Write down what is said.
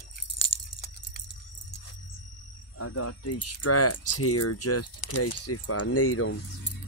I got these straps here just in case if I need them.